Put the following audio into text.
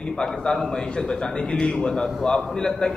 कि पाकिस्तान में मईशत बचाने के लिए हुआ था, तो आपको नहीं लगता कि?